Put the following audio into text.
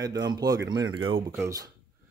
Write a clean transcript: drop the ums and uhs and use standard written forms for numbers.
I had to unplug it a minute ago because